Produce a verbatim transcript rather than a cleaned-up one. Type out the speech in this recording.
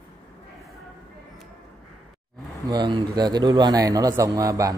Vâng, thì là cái đôi loa này nó là dòng bản.